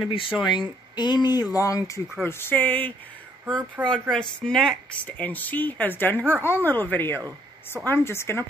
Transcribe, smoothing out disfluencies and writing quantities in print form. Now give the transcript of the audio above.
To be showing Amy Long to Crochet her progress next, and she has done her own little video. So I'm just gonna